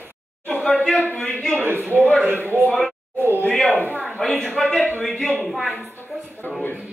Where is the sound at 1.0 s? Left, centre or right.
Left.